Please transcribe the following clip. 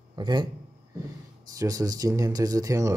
OK，这就是今天这只天鹅。